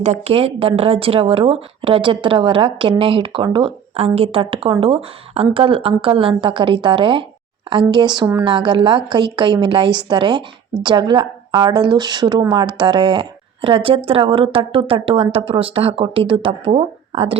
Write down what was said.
ಇದಕ್ಕೆ ಧನರಾಜ್ರವರು ರಜತ್ರವರ ಕೆನ್ನೆ ಹಿಡ್ಕೊಂಡು ಹಂಗೆ ತಟ್ಕೊಂಡು ಅಂಕಲ್ ಅಂಕಲ್ ಅಂತ ಕರೀತಾರೆ. ಹಂಗೆ ಸುಮ್ಮನಾಗಲ್ಲ, ಕೈ ಕೈ ಮಿಲಾಯಿಸ್ತಾರೆ, ಜಗಳ ಆಡಲು ಶುರು ಮಾಡ್ತಾರೆ. ರಜತ್ ರವರು ತಟ್ಟು ತಟ್ಟು ಅಂತ ಪ್ರೋತ್ಸಾಹ ಕೊಟ್ಟಿದ್ದು ತಪ್ಪು. ಆದರೆ.